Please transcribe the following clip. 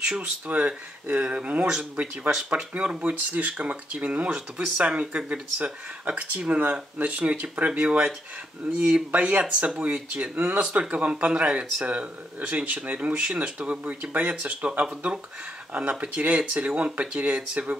Чувства, может быть, и ваш партнер будет слишком активен, может, вы сами, как говорится, активно начнете пробивать и бояться будете, настолько вам понравится женщина или мужчина, что вы будете бояться, что а вдруг она потеряется или он потеряется, вы